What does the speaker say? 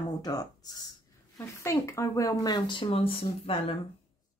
Dots. I think I will mount him on some vellum.